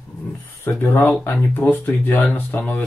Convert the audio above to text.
Собирал, они просто идеально становятся.